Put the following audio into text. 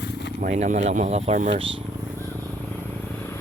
Mainam na lang, mga ka-farmers.